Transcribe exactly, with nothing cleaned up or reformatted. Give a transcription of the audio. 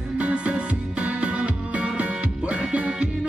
Necesita el valor, porque aquí no.